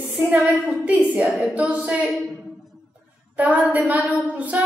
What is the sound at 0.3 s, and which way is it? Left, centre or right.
A woman's voice, centre.